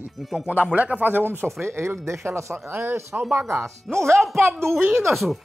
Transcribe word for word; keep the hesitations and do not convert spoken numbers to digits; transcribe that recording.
Então quando a mulher quer fazer o homem sofrer, ele deixa ela só... É só o bagaço. Não vê o pobre do Whindersson?